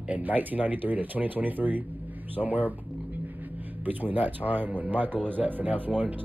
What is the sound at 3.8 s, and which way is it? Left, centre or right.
Speech, right.